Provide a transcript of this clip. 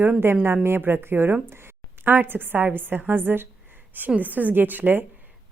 Demlenmeye bırakıyorum. Artık servise hazır. Şimdi süzgeçle.